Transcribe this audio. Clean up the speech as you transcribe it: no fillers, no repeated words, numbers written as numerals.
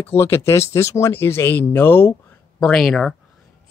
Look at this. This one is a no-brainer.